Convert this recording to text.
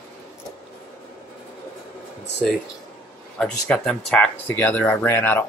Let's see. I just got them tacked together. I ran out of